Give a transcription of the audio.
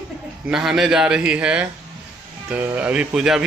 नहाने जा रही है। तो अभी पूजा भी।